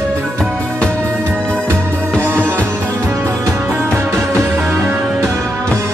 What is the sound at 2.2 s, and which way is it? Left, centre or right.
Music, right.